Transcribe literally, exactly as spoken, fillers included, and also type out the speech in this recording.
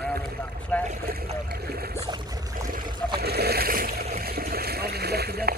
Ground is not flat. All the ducky ducky.